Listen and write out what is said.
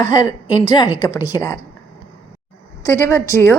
என்று அழைக்கப்படுகிறார். திருவொற்றியூர்.